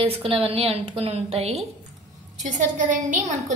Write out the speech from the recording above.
వేసుకున్నవన్నీ అంటుకుని ఉంటాయి. చూసారు కదండి, మనకు.